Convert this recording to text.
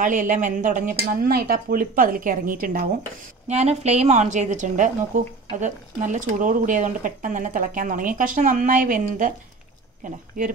തക്കാളിയെല്ലാം വെന്തുടഞ്ഞപ്പോൾ നന്നായിട്ട് ആ പുളിപ്പ് അതിലേക്ക് ഇറങ്ങിയിട്ടുണ്ടാവും. ഞാൻ ഫ്ലെയിം ഓൺ ചെയ്തിട്ടുണ്ട്. നോക്കൂ, അത് നല്ല ചൂടോട് കൂടിയതുകൊണ്ട് പെട്ടെന്ന് തന്നെ തിളയ്ക്കാൻ തുടങ്ങി. കഷ്ണം നന്നായി വെന്ത് കണ്ടോ ഈ ഒരു